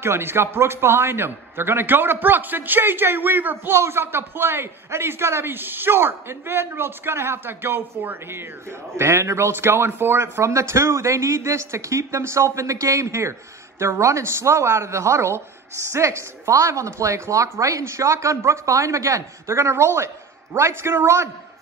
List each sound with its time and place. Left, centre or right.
0.0 s a man's voice: right
3.7 s a man's voice: right
8.9 s a man's voice: right
10.4 s speech: right
13.7 s a man's voice: right